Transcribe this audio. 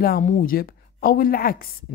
إلى موجب أو العكس.